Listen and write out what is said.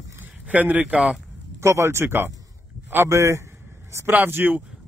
Henryka Kowalczyka, aby sprawdził,